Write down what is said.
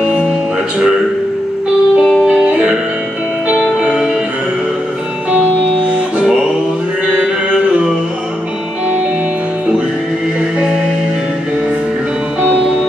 But I can't help falling in love with you.